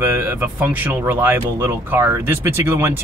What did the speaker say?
of a functional, reliable little car. This particular one,